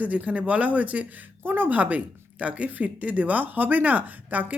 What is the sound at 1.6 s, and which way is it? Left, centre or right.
Speech, right.